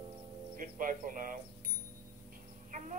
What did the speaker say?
Goodbye for now.